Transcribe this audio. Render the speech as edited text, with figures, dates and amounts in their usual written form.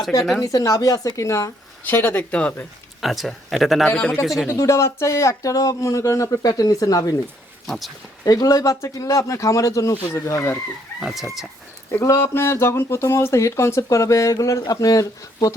পেটের নিচে নাভি আছে কিনা সেটা দেখতে হবে। আচ্ছা, এটাতে নাভি টাভি কিছুই নেই। দুটা বাচ্চাই, একটারও মনে করেন আপনার পেটের নিচে নাভি নেই। আচ্ছা, এগুলোই বাচ্চা কিনলে আপনার খামারের জন্য উপযোগী হবে আর কি। আচ্ছা আচ্ছা। এগুলো আপনার যখন প্রথম অবস্থায় হিট কনসেপ্ট করাবে, এগুলোর আপনার প্রথম।